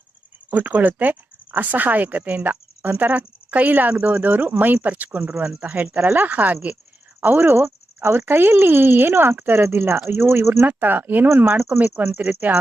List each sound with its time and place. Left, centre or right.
0.5 s speech: right
7.2 s speech: right
10.7 s speech: right
12.0 s speech: right